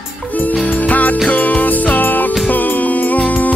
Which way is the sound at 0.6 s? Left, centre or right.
Left.